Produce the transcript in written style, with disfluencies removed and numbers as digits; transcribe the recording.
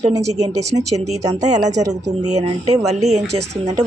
నుంచి గెంటేసిన చందు. ఇదంతా ఎలా జరుగుతుంది అని అంటే వల్లి ఏం చేస్తుందంటే.